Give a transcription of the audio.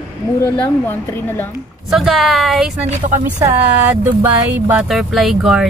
Mura lang, 1,300 na lang. So guys, nandito kami sa Dubai Butterfly Garden.